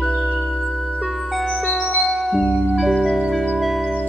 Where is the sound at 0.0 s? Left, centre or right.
Centre.